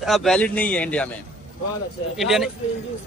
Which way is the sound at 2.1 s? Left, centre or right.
Centre.